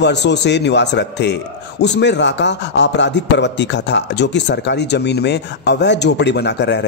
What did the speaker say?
वर्षों से निवासरत थे। उसमें राका आपराधिक प्रवृत्ति का था, जो कि सरकारी जमीन में अवैध झोपड़ी बनाकर रह।